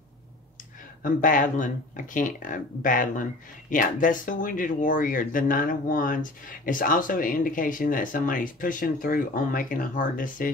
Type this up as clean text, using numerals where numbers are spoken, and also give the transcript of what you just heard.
I'm battling. I can't, I'm battling. Yeah, that's the Wounded Warrior, the Nine of Wands. It's also an indication that somebody's pushing through on making a hard decision.